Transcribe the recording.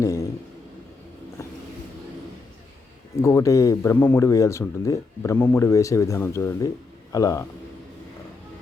ఇంకొకటి బ్రహ్మముడి వేయాల్సి ఉంటుంది. బ్రహ్మముడి వేసే విధానం చూడండి. అలా.